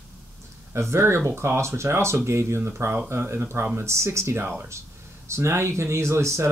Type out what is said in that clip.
A variable cost, which I also gave you in the problem, at $60. So now you can easily set